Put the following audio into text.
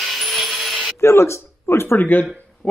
It looks pretty good.